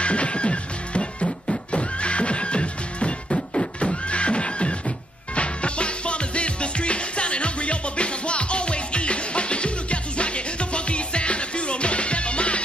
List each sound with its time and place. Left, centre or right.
0.0 s music: left